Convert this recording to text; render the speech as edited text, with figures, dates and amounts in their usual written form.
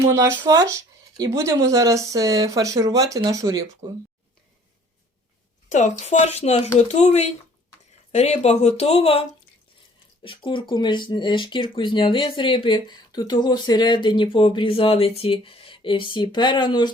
Наш фарш і будемо зараз фарширувати нашу рибку. Так, фарш наш готовий, риба готова. Шкірку зняли з риби, тут того всередині пообрізали ці всі пера.